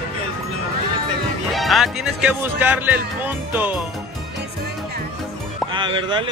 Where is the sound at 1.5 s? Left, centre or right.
Centre.